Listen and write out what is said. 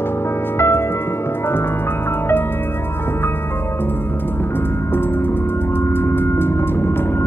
(no speech)